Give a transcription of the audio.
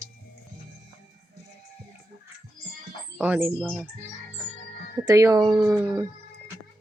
O, diba? Ito yung